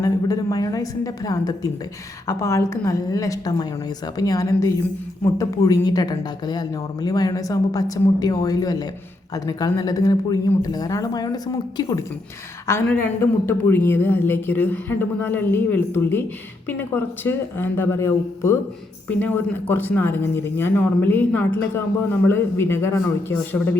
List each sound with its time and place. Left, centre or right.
0.0 s speech: centre